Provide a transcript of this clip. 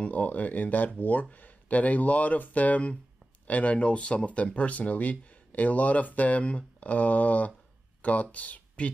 in that war, that a lot of them, and I know some of them personally, a lot of them got